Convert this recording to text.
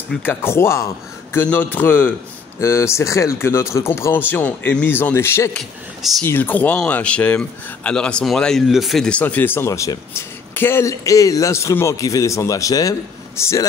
Plus qu'à croire que notre sechel, que notre compréhension est mise en échec. S'il croit en Hachem, alors à ce moment-là, il le fait descendre, il fait descendre Hachem. Quel est l'instrument qui fait descendre Hachem? C'est la